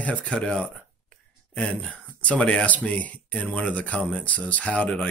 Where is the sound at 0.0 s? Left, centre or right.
Left.